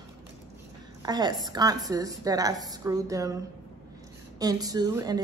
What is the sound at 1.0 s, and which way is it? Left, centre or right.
A woman's voice, centre.